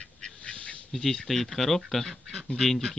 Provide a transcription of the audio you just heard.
Здесь стоит коробка, где индюки.